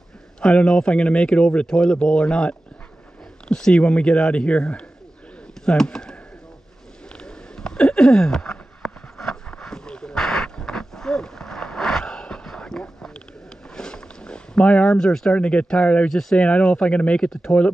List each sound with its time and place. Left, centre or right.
0.4 s speech: centre
7.1 s a sound: centre
13.7 s speech: centre
16.1 s speech: centre
16.3 s speech: centre